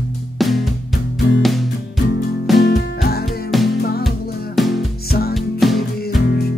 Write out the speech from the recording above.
Əlim bağlı sanki bir.